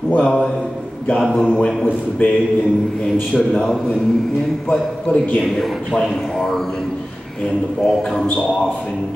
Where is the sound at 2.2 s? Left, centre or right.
Left.